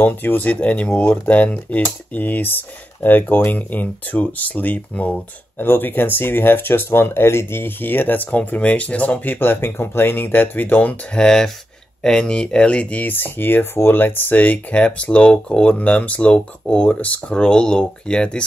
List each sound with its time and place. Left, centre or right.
0.0 s speech: left
11.1 s speech: centre